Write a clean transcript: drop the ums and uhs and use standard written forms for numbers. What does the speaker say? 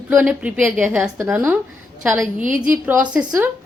ఇంట్లోనే ప్రిపేర్ చేసేస్తున్నాను. చాలా ఈజీ ప్రాసెస్.